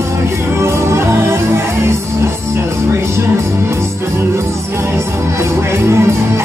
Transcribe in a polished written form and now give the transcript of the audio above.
The human race, a celebration, Mr. Blue Sky's up there waiting.